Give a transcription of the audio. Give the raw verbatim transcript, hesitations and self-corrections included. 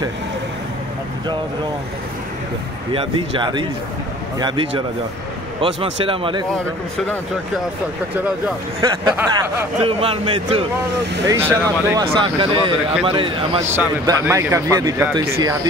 Ja Hadidža, Hadidža. Ja Hadidža radio. Osman, selam alejkum. Alejkum selam, čak ja sad, kad će rađa. Tu mal me tu. Inšallah, kova sa kale, amare, amare, majka vjernika, to si.